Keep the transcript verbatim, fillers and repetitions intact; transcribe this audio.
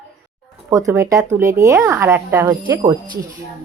প্রথমেটা তুলে নিয়ে আর একটা হচ্ছে করছি।